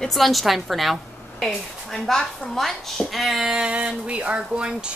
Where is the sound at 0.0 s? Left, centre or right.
Centre.